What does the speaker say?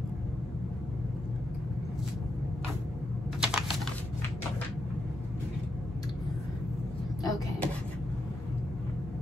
Okay.